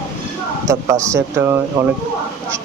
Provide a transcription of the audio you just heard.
তার পাশে একটা অনেক।